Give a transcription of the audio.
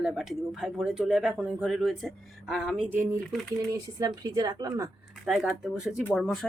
পাঠিয়ে দেবো। ভাই ভোরে চলে যাবে, এখন ওই ঘরে রয়েছে। আর আমি যে নীলফুল কিনে নিয়ে এসেছিলাম ফ্রিজে রাখলাম না, তাই গাঁথতে বসেছি। বরমশাই।